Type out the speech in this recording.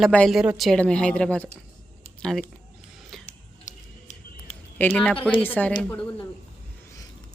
బయలుదేరి వచ్చేయడమే హైదరాబాద్. అది వెళ్ళినప్పుడు ఈసారి. పొడుగున్నవి.